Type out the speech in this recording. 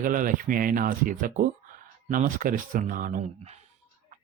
లక్ష్మి అయిన ఆ సీతకు నమస్కరిస్తున్నాను.